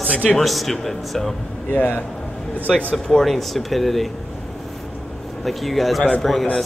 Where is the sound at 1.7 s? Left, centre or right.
Left.